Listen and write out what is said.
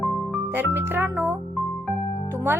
तर मित्रांनो, तुम्हाला.